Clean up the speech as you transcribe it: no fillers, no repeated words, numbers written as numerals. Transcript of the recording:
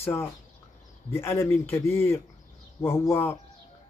بألم كبير، وهو.